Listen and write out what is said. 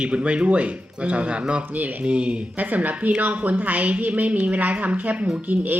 เปิ้นไว้ด้วย ว่าสาวอีสานเนาะ นี่แหละ นี่ ถ้าสำหรับพี่น้องคนไทยที่ไม่มีเวลาทำแคบหมูกินเ